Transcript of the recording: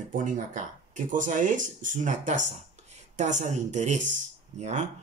Me ponen acá. ¿Qué cosa es? Es una tasa, tasa de interés, ¿ya?